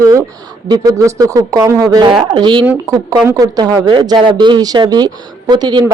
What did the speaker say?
বিপদগ্রস্ত খুব কম হবে, ঋণ খুব কম করতে হবে। যারা বেহিসাবি প্রতিদিন।